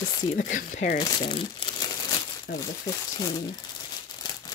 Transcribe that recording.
To see the comparison of the 15.